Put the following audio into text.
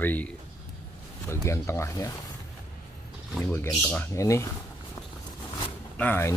Dari bagian tengahnya, ini bagian tengahnya ini. Nah, ini.